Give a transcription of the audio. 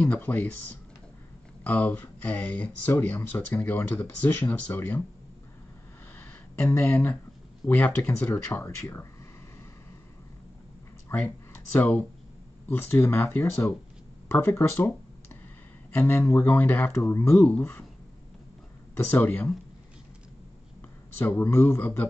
The place of a sodium, so it's going to go into the position of sodium. And then we have to consider charge here, right? So let's do the math here. So perfect crystal, and then we're going to have to remove the sodium. So remove of the